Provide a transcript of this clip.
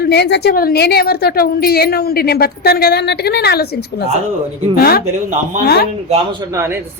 నేను చచ్చే బదులు నేనే ఎవరితోటో ఉండి ఏనో ఉండి నేను బతుకుతాను కదా అన్నట్టుగా నేను ఆలోచించుకున్నాను సార్. కాదు, నీకు ఇంతమంది తెలివి ఉంది. అమ్మ అనుకోని నేను గామేశ్వరుడు అని.